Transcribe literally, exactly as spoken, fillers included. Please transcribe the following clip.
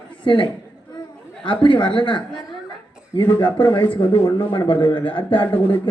சிலை. அப்படி வரலன்னா இதுக்கு அப்புறம் வயசுக்கு வந்து ஒன்றும் பண்ண போறது கிடையாது. அடுத்த ஆட்ட கொடுக்க.